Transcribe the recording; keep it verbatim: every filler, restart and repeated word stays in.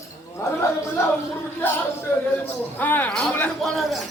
மருமக பிள்ளை அவங்க குடும்பத்திலே ஆளை விட்டு எழுப்பிடுவோம் ஆ, அவங்கள போனாங்க.